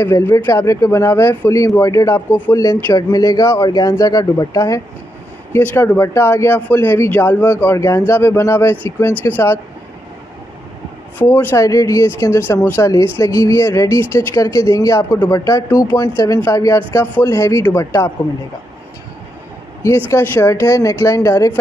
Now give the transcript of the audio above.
Velvet fabric पे बना हुआ है, फुली एम्ब्रॉयडर्ड आपको full length shirt मिलेगा और गेंजा का दुपट्टा है। ये इसका दुपट्टा आ गया, फुल हैवी जाल वर्क और गेंजा पे बना हुआ है सीक्वेंस के साथ। फोर साइडेड ये इसके अंदर समोसा लेस लगी हुई है। रेडी स्टिच करके देंगे आपको दुपट्टा। 2.75 यार्ड्स का फुल हैवी दुपट्टा आपको मिलेगा। ये इसका शर्ट है, नेकलाइन डायरेक्ट।